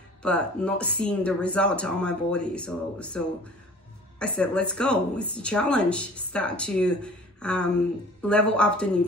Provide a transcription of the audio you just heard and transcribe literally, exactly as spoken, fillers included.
but not seeing the result on my body. So, so I said, let's go. It's a challenge. Start to um, level up the nutrition.